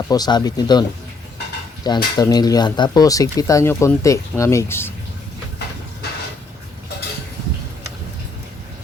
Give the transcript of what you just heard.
Tapos sabit nyo doon. Yan, sa tornilyo yan. Tapos sigpitan nyo konti mga migs.